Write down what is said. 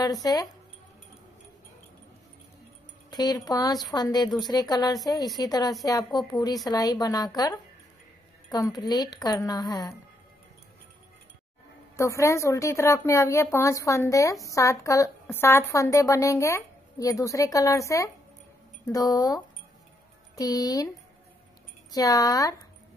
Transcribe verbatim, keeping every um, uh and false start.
से, फिर पांच फंदे दूसरे कलर से। इसी तरह से आपको पूरी सिलाई बनाकर कंप्लीट करना है। तो फ्रेंड्स उल्टी तरफ में अब ये पांच फंदे सात कल सात फंदे बनेंगे ये दूसरे कलर से। दो, तीन, चार।